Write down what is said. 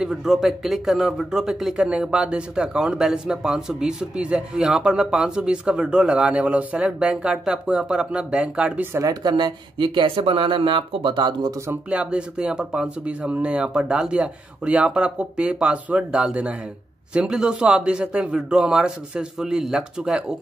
Withdraw पे click करना और विड्रॉ पे क्लिक करने के बाद देख सकते हैं अकाउंट बैलेंस में 520 रुपीज है। तो यहाँ पर मैं 520 का विड्रॉ लगाने वाला हूँ। Select bank card पे आपको यहाँ पर अपना बैंक कार्ड भी सेलेक्ट करना है। ये कैसे बनाना है मैं आपको बता दूंगा। तो सिंपली आप देख सकते हैं यहाँ पर 520 हमने यहाँ पर डाल दिया और यहाँ पर आपको पे पासवर्ड डाल देना है। सिंपली दोस्तों आप देख सकते हैं विड्रॉ हमारा सक्सेसफुली लग चुका है।